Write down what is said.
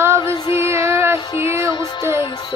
Love is here, I here will stay.